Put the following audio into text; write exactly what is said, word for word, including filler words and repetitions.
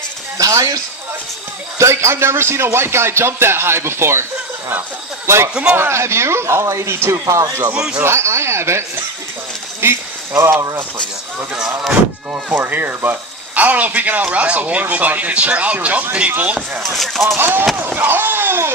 The highest, like, I've never seen a white guy jump that high before. Yeah. Like, come on. Have you? All eighty-two pounds of them. I, I haven't. He, Oh, I'll wrestle you. Look at him. I don't know what he's going for here, but... I don't know if he can out-wrestle people, but he can sure out-jump people. Yeah. Oh! Oh!